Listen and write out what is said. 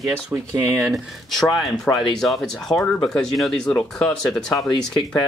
Guess we can try and pry these off. It's harder because, you know, these little cuffs at the top of these kick pads.